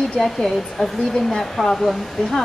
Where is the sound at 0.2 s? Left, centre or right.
Centre.